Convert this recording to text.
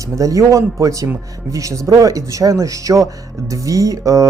Медальйон, потім міфічна зброя і, звичайно, що дві.